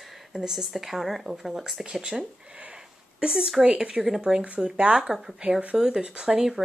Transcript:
And this is the counter, it overlooks the kitchen. This is great if you're going to bring food back or prepare food. There's plenty of room.